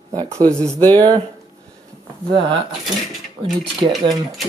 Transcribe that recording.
That closes there. That, I think we need to get them.